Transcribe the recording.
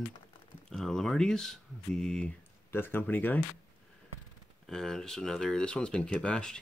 Lemartes, the Death Company guy. And just another, this one's been kit bashed.